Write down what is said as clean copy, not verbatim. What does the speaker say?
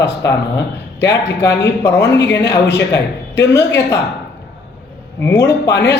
असताना त्या ठिकाणी परवानगी घेणे आवश्यक आहे. ते न घेता मूळ पाण्या.